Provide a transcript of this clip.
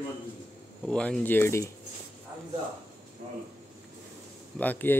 1JD। बाकी।